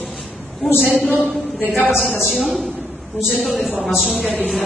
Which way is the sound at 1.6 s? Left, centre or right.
Left.